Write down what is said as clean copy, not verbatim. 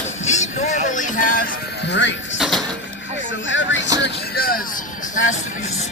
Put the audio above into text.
He normally has brakes. So every trick he does has to be.